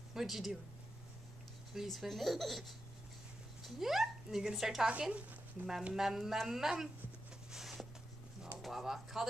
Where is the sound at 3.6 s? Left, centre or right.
Centre.